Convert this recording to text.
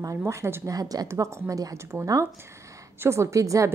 Normalement حنا جبنا هاد الأذواق هما اللي عجبونا. شوفوا البيتزا.